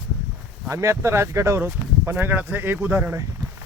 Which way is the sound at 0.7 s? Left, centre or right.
Right.